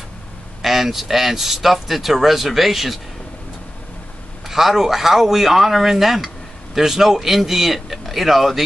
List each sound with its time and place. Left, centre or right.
0.6 s speech: centre
4.5 s speech: centre